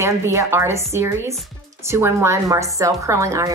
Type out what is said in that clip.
Glamvia Artist Series 2-in-1 Marcel Curling Iron.